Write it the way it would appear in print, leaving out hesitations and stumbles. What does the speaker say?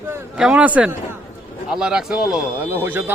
কেমন আছেন? আল্লাহ রাখছে ভালো। আমি।